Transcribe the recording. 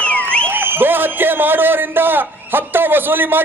ಗೋ ಹತ್ಯೆ ಮಾಡೋರಿಂದ ಹಪ್ತ ವಸೂಲಿ ಮಾಡಿ.